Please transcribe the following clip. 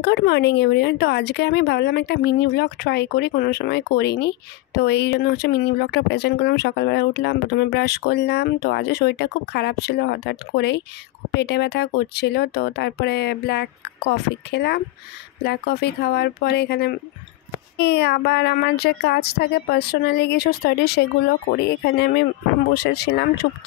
Good morning everyone. তো আজকে আমি ভাবলাম একটা mini vlog try করি, কোনো সময় করিনি, তো এই জন্য হচ্ছে মিনি ভ্লগটা প্রেজেন্ট করলাম। সকালবেলা উঠলাম, প্রথমে ব্রাশ করলাম। তো আজকে শরীরটা খুব খারাপ ছিল, হঠাৎ করেই খুব পেটে ব্যথা করছিল। তো তারপরে ব্ল্যাক কফি খেলাম। ব্ল্যাক কফি খাওয়ার পরে এখানে আবার আমার যে কাজ থাকে পার্সোনালি কিছু স্টাডি, সেগুলো করি। এখানে আমি বসেছিলাম চুপ।